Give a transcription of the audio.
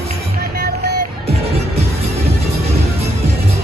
Bye, Madeline.